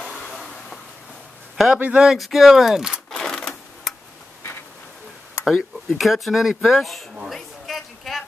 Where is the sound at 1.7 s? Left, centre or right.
Right.